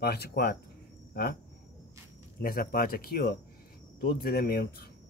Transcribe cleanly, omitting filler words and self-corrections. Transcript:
Parte 4, tá? Nessa parte aqui, ó, todos os elementos.